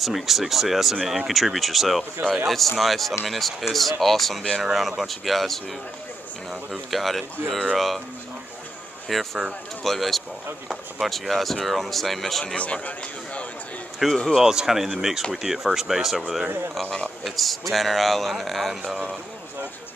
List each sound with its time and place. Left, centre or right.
0.0 s speech: centre
6.7 s speech: centre
9.1 s speech: centre
12.5 s a man's voice: left
14.1 s speech: centre
14.4 s speech: centre